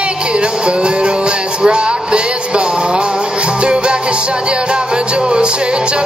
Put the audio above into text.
It up a little, let's rock this bar. Threw back a shot, yelled out my door straight to.